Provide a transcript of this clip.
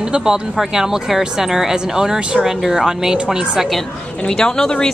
Into the Baldwin Park Animal Care Center as an owner surrender on May 22nd, and we don't know the reason.